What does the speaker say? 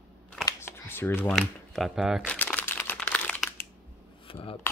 Series 1 Fat Pack. Fat.